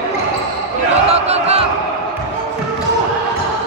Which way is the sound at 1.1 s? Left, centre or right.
Centre.